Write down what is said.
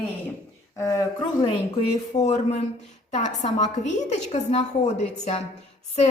Неї кругленької форми, та сама квіточка знаходиться.